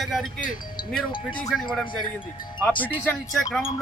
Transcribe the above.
గారికి మీరు పిటిషన్ ఇవ్వడం జరిగింది. ఆ పిటిషన్ ఇచ్చే క్రమంలో.